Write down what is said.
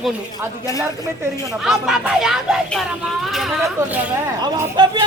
அது எல்லாருக்குமே தெரியும். நான் பொம்பளை. என்னங்க சொல்றவ? அவ அப்ப.